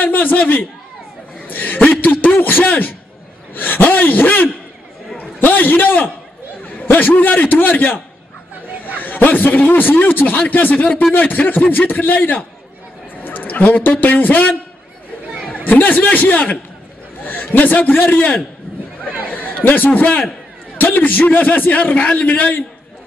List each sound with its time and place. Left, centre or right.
0.0 s a man's voice: left
1.5 s chuckle: left
2.2 s a sound: left
4.1 s a man's voice: left
6.6 s chatter: left
7.2 s a man's voice: left
15.5 s a man's voice: left
19.3 s a man's voice: left